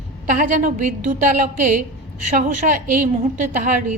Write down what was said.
তাহা যেন বিদ্যুতালোকে সহসা এই মুহূর্তে তাহার।